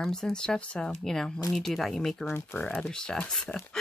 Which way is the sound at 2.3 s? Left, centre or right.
Left.